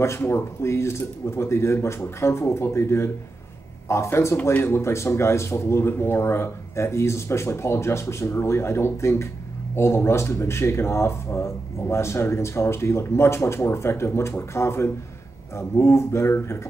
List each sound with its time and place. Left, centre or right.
0.2 s speech: left